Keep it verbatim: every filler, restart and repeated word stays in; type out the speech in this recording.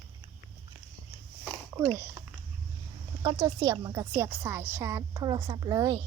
อุ้ย แล้วก็จะเสียบเหมือนกับเสียบสายชาร์จโทรศัพท์เลย